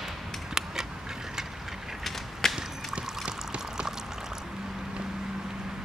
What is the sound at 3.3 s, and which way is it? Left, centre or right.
Pour, right.